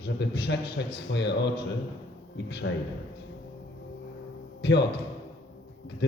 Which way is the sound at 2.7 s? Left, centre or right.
Left.